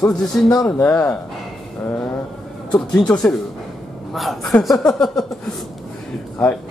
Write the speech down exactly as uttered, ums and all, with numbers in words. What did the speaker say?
それ自信になるね。えー、ちょっと緊張してる？まあ。はい。